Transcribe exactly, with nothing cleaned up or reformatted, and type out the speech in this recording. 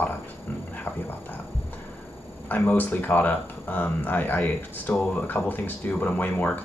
Up. I'm happy about that. I'm mostly caught up. Um, I, I still have a couple things to do, but I'm way more